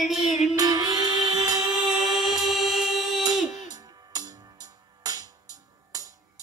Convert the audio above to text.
Need me.